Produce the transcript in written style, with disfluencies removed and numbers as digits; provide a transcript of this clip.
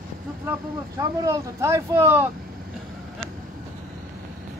Strapımız çamur oldu Tayfun.